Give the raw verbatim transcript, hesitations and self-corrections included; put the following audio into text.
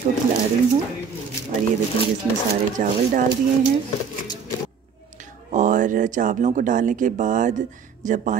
को खिला रही हूँ। और ये देखें, इसमें सारे चावल डाल दिए हैं। और चावलों को डालने के बाद जब पानी।